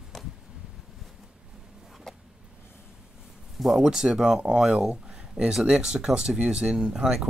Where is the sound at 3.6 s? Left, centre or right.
Centre.